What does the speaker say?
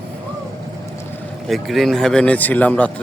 এই গ্রিন হেভেনে ছিলাম রাত্রে।